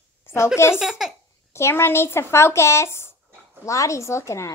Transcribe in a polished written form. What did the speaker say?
Focus. Camera needs to focus. Lottie's looking at